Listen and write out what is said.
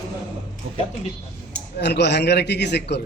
ওকে। হ্যাঙ্গারে কি কি চেক করে?